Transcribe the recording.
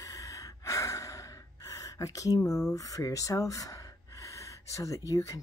A key move for yourself so that you can